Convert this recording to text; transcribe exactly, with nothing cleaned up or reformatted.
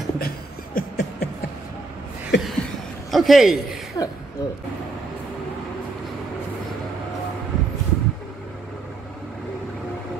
Okay.